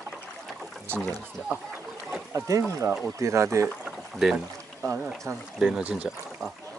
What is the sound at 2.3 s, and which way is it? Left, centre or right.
Speech, right.